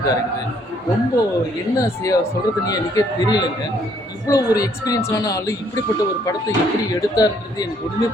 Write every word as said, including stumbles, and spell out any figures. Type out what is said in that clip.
இருக்குது. ரொம்ப என்ன சொல்கிறதுன்னு எனக்கே தெரியலங்க. இவ்வளோ ஒரு எக்ஸ்பீரியன்ஸான ஆள் இப்படிப்பட்ட ஒரு படத்தை எப்படி எடுத்தாருன்றது எனக்கு ஒன்றுமே.